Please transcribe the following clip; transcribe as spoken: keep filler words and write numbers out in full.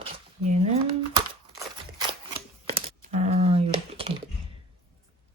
얘는 아, 요렇게.